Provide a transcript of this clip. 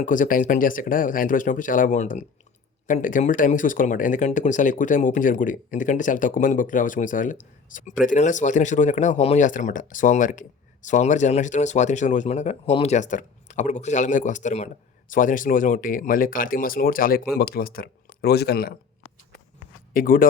కొంచెం time spend చేస్తే ఇక్కడ సాయంత్రం వచ్చినప్పుడు చాలా బాగుంటుంది. కానీ టెంపుల్ టైమింగ్స్ చూసుకోవాలన్నమాట. ఎందుకంటే కొన్నిసార్లు ఎక్కువ టైం ఓపెన్ చేయరు గుడి. ఎందుకంటే చాలా తక్కువ మంది భక్తులు రావచ్చు కొన్నిసార్లు. ప్రతి నెల స్వాతి నక్షత్రం రోజున ఇక్కడ హోమం చేస్తారన్నమాట స్వామివారికి. స్వామివారి జన్మ నక్షత్రం స్వాతి నక్షత్రం రోజు మనకు హోమం చేస్తారు. అప్పుడు భక్తులు చాలా మంది వస్తారన్నమాట. స్వాతి నక్షత్రం రోజున ఒకటి, మళ్ళీ కార్తీక మాసంలో కూడా చాలా ఎక్కువ మంది భక్తులు వస్తారు రోజు కన్నా. ఈ గుడి.